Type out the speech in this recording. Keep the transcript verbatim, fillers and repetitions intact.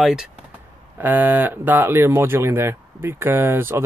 Uh, that little module in there, because otherwise.